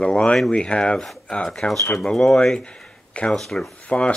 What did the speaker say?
The line we have Councillor Malloy, Councillor Foster.